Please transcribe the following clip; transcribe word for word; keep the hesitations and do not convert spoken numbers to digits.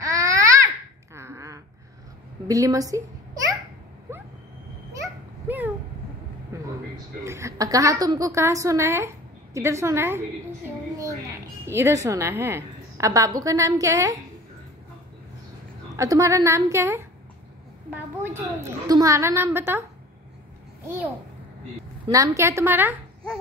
हाँ, बिल्ली मौसी। कहाँ तुमको कहाँ सोना है? किधर सोना है? इधर सोना है। अब बाबू का नाम क्या है? और तुम्हारा नाम क्या है? बाबू। तुम्हारा नाम बताओ। नाम क्या है तुम्हारा?